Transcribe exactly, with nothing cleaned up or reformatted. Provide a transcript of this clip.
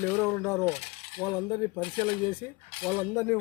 ఎవరెవరు ఉన్నారో వాళ్ళందరినీ పరిశీలన చేసి వాళ్ళందరినీ.